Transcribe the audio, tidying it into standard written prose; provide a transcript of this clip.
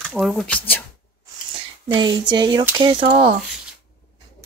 얼굴 비쳐. 네, 이제 이렇게 해서.